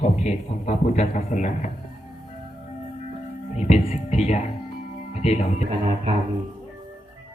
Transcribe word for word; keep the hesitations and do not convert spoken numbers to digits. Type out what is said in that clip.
ขอบเขตของพระพุทธศาสนา นี่เป็นสิ่งที่ยาก ที่เราจะอนาคามี